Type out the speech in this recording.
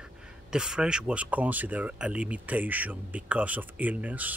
The flesh was considered a limitation because of illness.